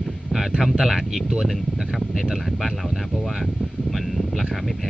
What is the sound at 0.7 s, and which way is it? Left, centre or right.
Speech, centre.